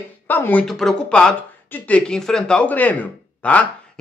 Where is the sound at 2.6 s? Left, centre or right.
Left.